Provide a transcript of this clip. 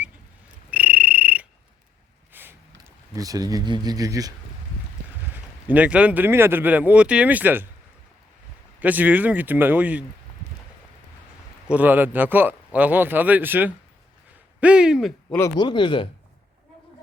Gir içeri, gir gir gir gir gir. İneklerin durumu nedir bilem? O otu yemişler. Gerçi verdim gittim ben. O Kurralet. Haka ayağına tabi ışığı. Hey mi? Ulan golük nerede?